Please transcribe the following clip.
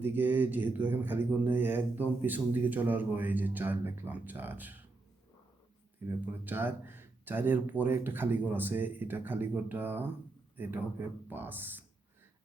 দিকে যেহেতু এখানে খালি ঘর নেই, একদম পিছন দিকে চলে আসবো। এই যে 4 লিখলাম, 4, 3-এর পরে 4, 4-এর পরে একটা খালি ঘর আছে, এটা খালি ঘরটা এটা হবে 5।